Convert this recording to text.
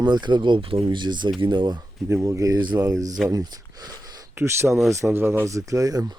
Kamerka GoPro mi gdzieś zaginęła. Nie mogę jej znaleźć za nic. Tu ściana jest na dwa razy klejem.